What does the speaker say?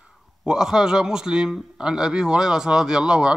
وأخرج مسلم عن أبي هريرة رضي الله عنه.